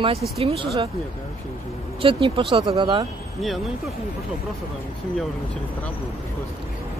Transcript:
Не стримишь уже? Нет, я вообще ничего не Что-то не пошло тогда, да? Не, ну не то, что не пошел, просто там в семье уже начались траблы, пришлось.